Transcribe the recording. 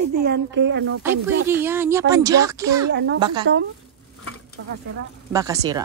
Pwede yan kay ano, Ay, pwede yan. Ya, panjak ya. Kay ano, baka, kay Tom. Baka sira. Baka sira.